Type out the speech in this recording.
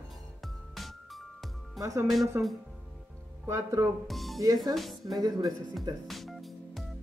Más o menos son 4 piezas medias gruesecitas.